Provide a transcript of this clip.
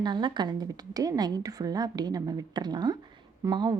நல்லா கலந்து விட்டுட்டு நைட்டு ஃபுல்லாக அப்படியே நம்ம விட்டுறலாம். மாவு.